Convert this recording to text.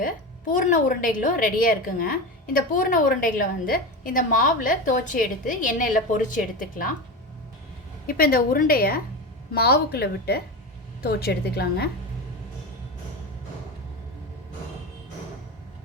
பூர்ண உருண்டைகளும் ரெடியாக இருக்குங்க. இந்த பூர்ண உருண்டைகளை வந்து இந்த மாவில் தோச்சி எடுத்து எண்ணெயில் பொரித்து எடுத்துக்கலாம். இப்போ இந்த உருண்டையை மாவுக்குள்ளே விட்டு தோச்சி எடுத்துக்கலாங்க.